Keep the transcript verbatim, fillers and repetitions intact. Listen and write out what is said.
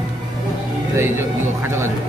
그래, 이제 이거 가져가지고.